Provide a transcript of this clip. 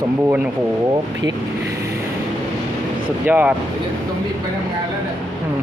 สมบูรณ์โอ้โหพริก สุดยอด ต้องรีบไปทำงานแล้วเนี่ย